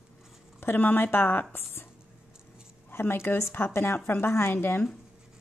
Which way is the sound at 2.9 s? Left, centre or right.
Left.